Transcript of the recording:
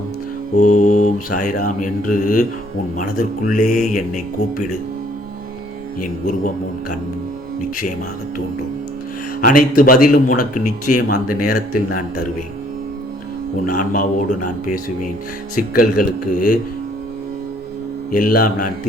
ஓம் சாய்ராம் என்று உன் மனதிற்குள்ளே என்னை கூப்பிடு. என் உருவம் உன் கண் நிச்சயமாக தோன்றும். அனைத்து பதிலும் உனக்கு நிச்சயம் அந்த நேரத்தில் நான் தருவேன். உன் ஆன்மாவோடு நான் பேசுவேன். சிக்கல்களுக்கு எல்லாம் நான்.